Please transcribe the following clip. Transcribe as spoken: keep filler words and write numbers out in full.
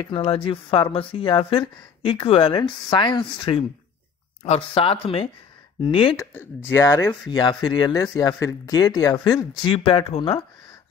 Technology, pharmacy या फिर equivalent science stream और साथ में नेट, जे आर एफ या फिर एल एस या फिर गेट या फिर जी पैट होना।